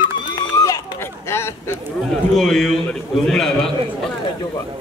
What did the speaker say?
Omukulu oyo gwe mulaba.